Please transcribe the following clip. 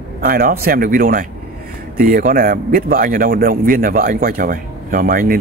Ai đó xem được video này thì có thể biết vợ anh ở đâu, động viên là vợ anh quay trở về rồi mà anh lên.